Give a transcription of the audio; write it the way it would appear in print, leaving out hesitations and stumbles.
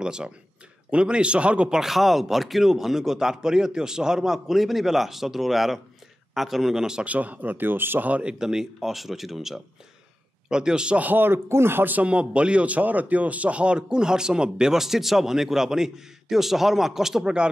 पर्दछ। कुनै पनि सहरको पर्खाल भर्किनु भन्नुको तात्पर्य त्यो सहरमा कुनै पनि बेला शत्रुहरू आएर आक्रमण गर्न सक्छ र त्यो सहर एकदमै असुरक्षित हुन्छ। र त्यो सहर कुन हदसम्म बलियो छ र त्यो सहर कुन हदसम्म व्यवस्थित छ भन्ने कुरा पनि त्यो सहरमा कस्तो प्रकार।